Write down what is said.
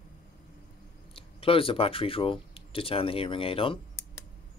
Close the battery drawer to turn the hearing aid on.